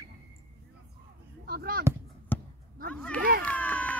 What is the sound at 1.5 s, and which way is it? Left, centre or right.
Speech, right.